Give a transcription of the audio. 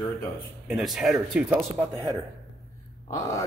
Sure it does. And this header too. Tell us about the header.